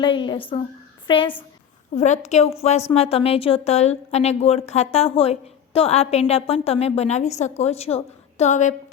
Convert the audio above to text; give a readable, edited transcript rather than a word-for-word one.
લઈ લેશું. ફ્રેન્ડ્સ, વ્રત કે ઉપવાસમાં તમે જો તલ અને ગોળ ખાતા હોય તો આ પેંડા પણ તમે બનાવી શકો છો. તો હવે.